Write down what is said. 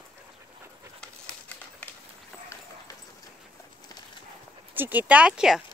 Tic et tac.